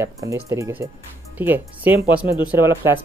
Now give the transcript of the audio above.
Tap करना है इस तरीके से, ठीक है। सेम प्रोसेस में दूसरे वाला फ्लैश।